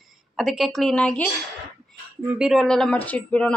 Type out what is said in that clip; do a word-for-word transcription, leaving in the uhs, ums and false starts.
ಅದಕ್ಕೆ ಕ್ಲೀನಾಗಿ ಬೀರುವಲ್ಲೆಲ್ಲ ಮಡಚಿಟ್ಬಿಡೋಣ.